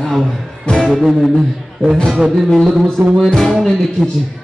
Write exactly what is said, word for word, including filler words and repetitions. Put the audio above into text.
Hour, half of them and half of them and look at what's going on in the kitchen.